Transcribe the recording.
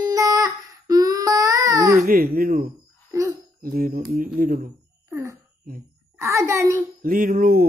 Na, ma. Li dulu. Li dulu. Nih. Ada nih. Li dulu.